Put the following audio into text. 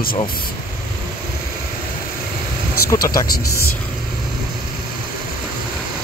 Of scooter taxis.